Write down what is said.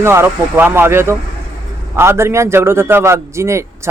આરોપ મૂકવામાં આવ્યો હતો. આ દરમિયાન ઝઘડો થતા વાઘજીને.